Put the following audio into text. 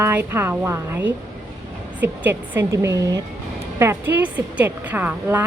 ลายผ่าหวาย 17 เซนติเมตร แบบที่ 17 ค่ะลาย